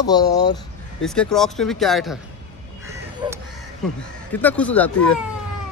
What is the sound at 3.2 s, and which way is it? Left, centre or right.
Speech, centre.